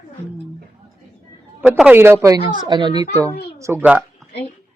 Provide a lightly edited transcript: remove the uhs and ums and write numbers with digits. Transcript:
Ba't nakailaw pa rin yung ano dito? Suga. Ay.